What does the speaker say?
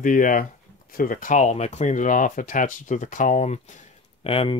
The column. I cleaned it off, attached it to the column, and